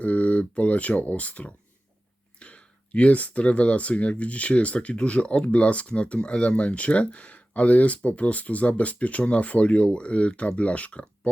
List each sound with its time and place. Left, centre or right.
0.0 s speech: left